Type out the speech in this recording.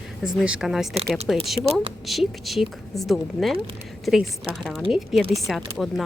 Знижка на ось таке печиво Чік-чік здобне 300 грамів, 51.